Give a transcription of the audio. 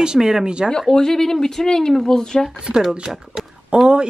İşime yaramayacak. Ya oje benim bütün rengimi bozacak. Süper olacak. O.